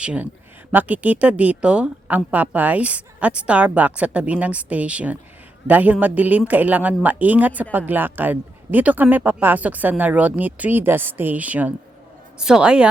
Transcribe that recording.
Makikita dito ang Popeyes at Starbucks sa tabi ng station. Dahil madilim, kailangan maingat sa paglakad. Dito kami papasok sa Narodni Trida Station. So ayan.